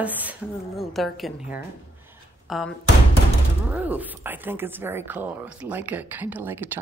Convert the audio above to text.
It's a little dark in here. The roof, I think, is very cool. It's like a kind of like a